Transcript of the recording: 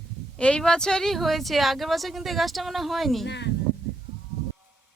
এই বছরই হয়েছে, আগের বছর কিন্তু এই গাছটা মনে হয়নি। না।